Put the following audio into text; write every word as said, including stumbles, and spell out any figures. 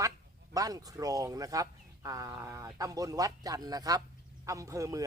วัดบ้านครองนะครับอ่าตำบลวัดจันทร์นะครับอำเภอเมือง